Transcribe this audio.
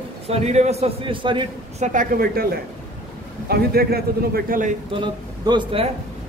शरीर में शरीर सटा के बैठल है। अभी देख रहे हैं तो दोनों बैठल है, दोनों दोस्त है।